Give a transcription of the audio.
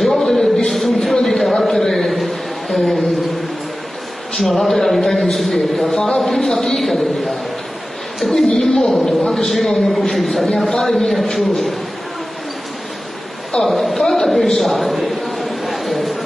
Ho delle disfunzioni di carattere sulla lateralità emisferica, farò più fatica degli altri. E quindi il mondo, anche se io non ne ho coscienza, mi appare minaccioso. Allora, provate a pensare.